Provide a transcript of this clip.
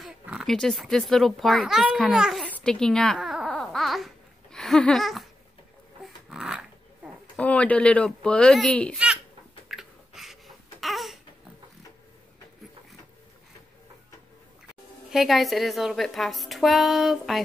You just, this little part just kind of sticking up. Oh, the little buggies. Hey guys, it is a little bit past 12. I